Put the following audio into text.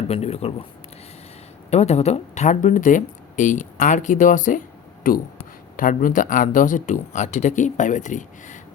বিন্দু বের করবো। এবার দেখো তো, থার্ড বিন্দুতে এই আর কি দেওয়া আছে? 2। থার্ড বিন্দুতে আর দেওয়া আছে 2, আর থিটা কি? Pi by 3।